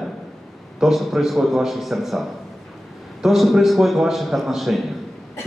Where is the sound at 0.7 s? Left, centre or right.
Centre.